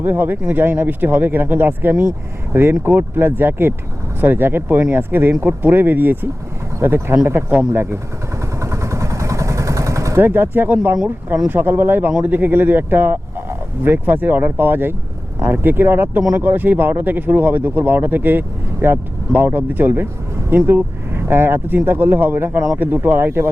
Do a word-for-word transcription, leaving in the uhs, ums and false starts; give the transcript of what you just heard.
হবে, কিন্তু জানি না বৃষ্টি হবে কিনা। কিন্তু আজকে আমি raincoat plus jacket, sorry jacket পরে নি, আজকে রেনকোট পরে বেরিয়েছি যাতে ঠান্ডাটা কম লাগে। যাই হোক, যাচ্ছি এখন বাঙুর, কারণ সকালবেলায় বাঙুরের দিকে গেলে দু একটা ব্রেকফাস্টের অর্ডার পাওয়া যায়। আর কেকের অর্ডার তো মনে করো সেই বারোটা থেকে শুরু হবে, দুপুর বারোটা থেকে রাত বারোটা অবধি চলবে। কিন্তু এত চিন্তা করলে হবে না, কারণ আমাকে দুটো আড়াইটে বা।